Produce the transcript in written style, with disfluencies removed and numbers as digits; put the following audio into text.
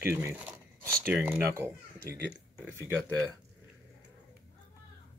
Excuse me, steering knuckle. You get if you got the